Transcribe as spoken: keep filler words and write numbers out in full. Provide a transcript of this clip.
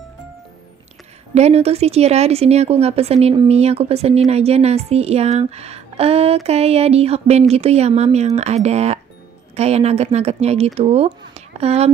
Dan untuk si Cira di sini aku nggak pesenin mie, aku pesenin aja nasi yang uh, kayak di Hokben gitu ya Mam, yang ada kayak nugget-nuggetnya gitu. Um,